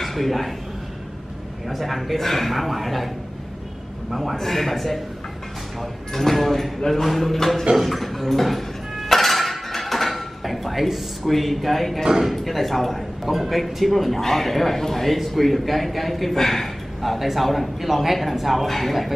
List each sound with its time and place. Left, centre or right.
0.0 s a man's voice: centre
1.7 s a man's voice: centre
4.1 s a man's voice: centre
7.3 s speech: centre
7.8 s a sound: centre
12.0 s speech: centre
12.3 s a man's voice: centre